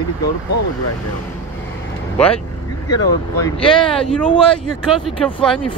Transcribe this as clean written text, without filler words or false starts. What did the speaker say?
To go to Poland right now. What? You can get on a plane. Yeah, you know what? Your cousin can fly me.